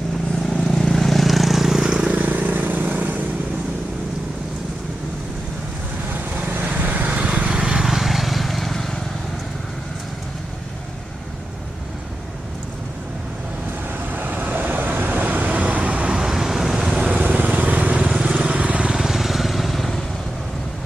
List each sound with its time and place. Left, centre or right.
0.5 s vehicle: centre
2.1 s vehicle: right
6.1 s vehicle: right; by 9.0 s centre
14.1 s vehicle: right
16.3 s vehicle: centre
16.8 s vehicle: right
18.9 s vehicle: centre